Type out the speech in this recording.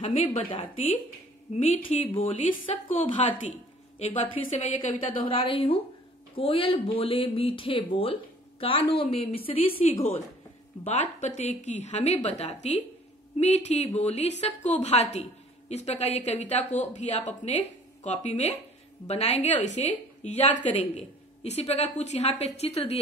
हमें बताती, मीठी बोली सबको भाती। एक बार फिर से मैं ये कविता दोहरा रही हूँ। कोयल बोले मीठे बोल, कानों में मिश्री सी घोल, बात पते की हमें बताती, मीठी बोली सबको भाती। इस प्रकार ये कविता को भी आप अपने कॉपी में बनाएंगे और इसे याद करेंगे। इसी प्रकार कुछ यहाँ पे चित्र दिए।